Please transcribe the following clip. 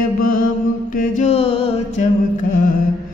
Balm पे जो चमका।